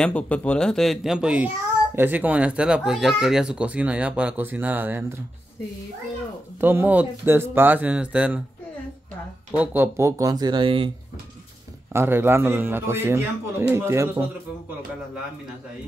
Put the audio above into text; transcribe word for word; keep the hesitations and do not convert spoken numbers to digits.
Tiempo, pues por eso te doy tiempo y, y así como doña Estela, pues ya quería su cocina ya para cocinar adentro. Sí, pero... Tomó despacio, doña Estela. Despacio. Poco a poco vamos a ir ahí arreglándole la cocina. Tiempo, lo sí, tiempo. Nosotros podemos colocar las láminas ahí.